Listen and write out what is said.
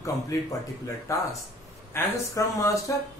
Complete particular task. As a Scrum Master,